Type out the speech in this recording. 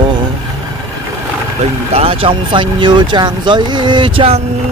Tình ta trong xanh như trang giấy trắng.